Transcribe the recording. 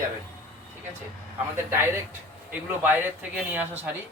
যাবেন, ঠিক আছে? আমাদের ডাইরেক্ট এগুলো বাইরের থেকে নিয়ে আসা শাড়ি।